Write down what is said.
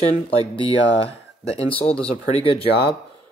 Like the insole does a pretty good job.